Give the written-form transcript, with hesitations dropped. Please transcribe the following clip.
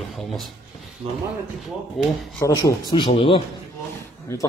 Алмаз? Нормально, тепло. О, хорошо, слышал я, да? Тепло. Это.